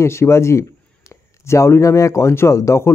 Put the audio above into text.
শিবাজি জাউলি নামে এক অঞ্চল দখল।